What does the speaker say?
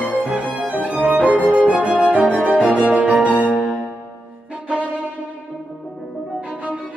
(no speech)